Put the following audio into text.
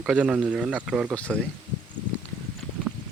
మొక్కజొన్న ఉంది చూడండి, అక్కడి వరకు వస్తుంది.